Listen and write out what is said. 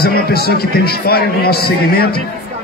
É uma pessoa que tem história no nosso segmento.